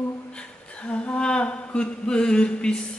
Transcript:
Takut berpisah.